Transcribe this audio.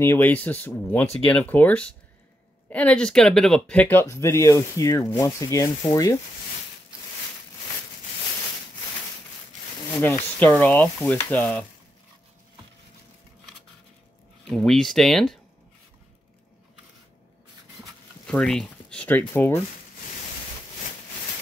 The Oasis once again, of course. And I just got a bit of a pickup video here once again for you. We're going to start off with Wii stand. Pretty straightforward.